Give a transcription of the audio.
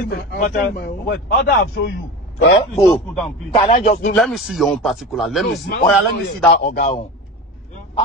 But wait, order I've shown you. Eh? Please just cool down, please. Can I just let me see your own particular? Let me see. Oh yeah, let me see that Oga own.